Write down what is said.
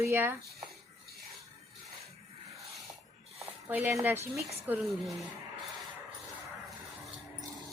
पहिल्यांदा अशी मिक्स करून घेऊया.